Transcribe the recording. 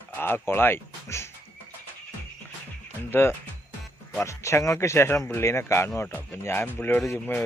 ആ കൊളായി. എന്നിട്ട് വർഷങ്ങൾക്ക് ശേഷം പുള്ളീനെ കാണും കേട്ടോ. അപ്പം ഞാൻ പുള്ളിയോട് ചുമ്മാ.